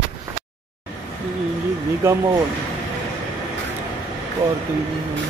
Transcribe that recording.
Mega mall parking.